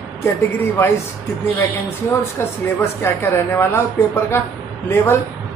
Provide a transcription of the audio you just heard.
Category wise कितनी vacancy है और इसका सिलेबस क्या क्या रहने वाला है और पेपर का लेवल।